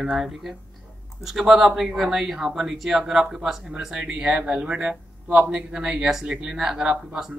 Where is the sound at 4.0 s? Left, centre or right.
Centre.